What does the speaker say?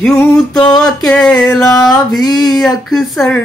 यूं तो अकेला भी अक्सर।